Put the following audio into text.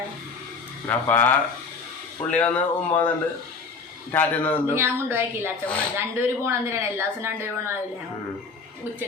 അപ്പൊ ആ പുള്ളി വന്ന് ഉമ്മ വന്നിട്ടുണ്ട്, ടാറ്റ വന്നിട്ടുണ്ട്. ഞാൻ കൊണ്ടുപോയിക്കില്ല, അച്ഛൻ കൊണ്ടുപോയി. രണ്ടുപേര് പോണെന്തിനാണ്? എല്ലാ ദിവസവും രണ്ടുപേര് പോണതില്ല. ഉച്ച.